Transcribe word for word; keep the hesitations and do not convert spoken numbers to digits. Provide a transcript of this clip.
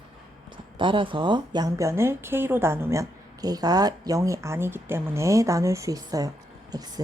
자, 따라서 양변을 k로 나누면 k가 영이 아니기 때문에 나눌 수 있어요. x.